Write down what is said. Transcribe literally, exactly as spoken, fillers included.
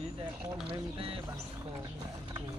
តែកូនមិនទេបានស្គម។